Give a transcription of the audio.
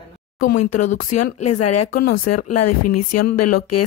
Como introducción les daré a conocer la definición de lo que